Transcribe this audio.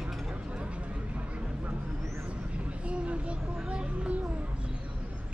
J'ai découvert Lyon.